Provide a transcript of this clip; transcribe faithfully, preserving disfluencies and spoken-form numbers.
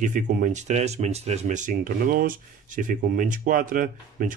Aquí fico un menys tres, menys tres més cinc dona dos, si fico un menys quatre, menys